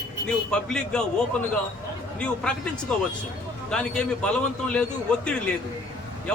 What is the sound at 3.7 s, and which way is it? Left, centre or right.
Speech, centre.